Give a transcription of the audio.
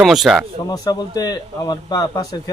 সমস্যা? সমস্যা বলতে আমার পাশের।